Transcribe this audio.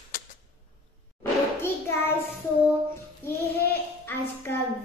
Okay guys, सो ये है आज का।